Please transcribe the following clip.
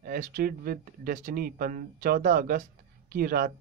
Street with destiny 14 अगस्त की रात।